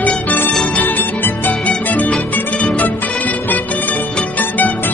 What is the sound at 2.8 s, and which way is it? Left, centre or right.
Music, left.